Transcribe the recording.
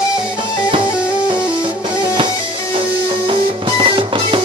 (no speech)